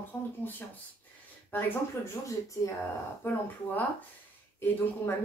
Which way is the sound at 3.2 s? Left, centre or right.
Left.